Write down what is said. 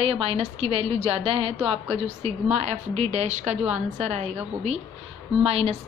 या माइनस की वैल्यू ज़्यादा है तो आपका जो sigma FD dash का जो आंसर आएगा वो भी माइनस।